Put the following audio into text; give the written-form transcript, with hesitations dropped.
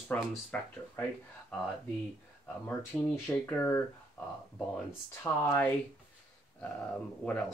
From Spectre, right? The martini shaker, Bond's tie, what else?